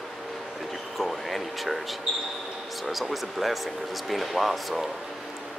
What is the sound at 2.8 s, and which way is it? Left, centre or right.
Speech, centre.